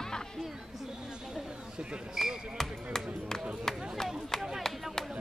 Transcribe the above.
7-3.